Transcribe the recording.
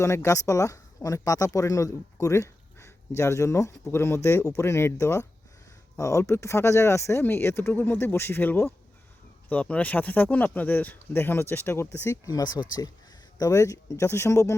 অনেক গাছপালা, অনেক পাতা পড়ে পুকুরে, যার জন্য পুকুরের মধ্যে উপরে নেট দেওয়া। অল্প একটু ফাঁকা জায়গা আছে, আমি এতটুকুর মধ্যে বসিয়ে ফেলবো। তো আপনারা সাথে থাকুন, আপনাদের দেখানোর চেষ্টা করতেছি কী মাছ হচ্ছে। তবে যথাসম্ভব।